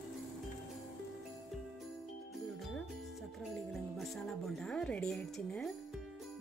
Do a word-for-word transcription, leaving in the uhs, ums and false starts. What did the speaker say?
நம்மளோட சக்கரவள்ளி கிழங்கு மசாலா போண்டா ரெடி ஆயிடுச்சுங்க.